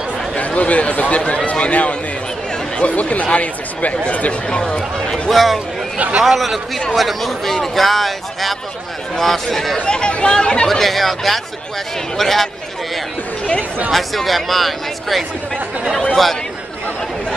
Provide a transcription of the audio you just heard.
There's a little bit of a difference between now and then. What can the audience expect that's different? Well, all of the people in the movie, the guys, half of them has lost their hair. What the hell? That's the question. What happened to the hair? I still got mine. It's crazy. But